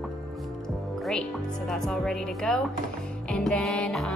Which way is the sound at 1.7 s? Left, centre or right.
Centre.